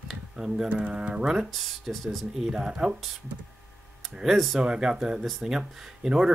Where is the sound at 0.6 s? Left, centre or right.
Right.